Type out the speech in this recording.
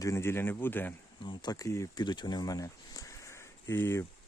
2 неділі не буде, ну, так і підуть вони в мене. І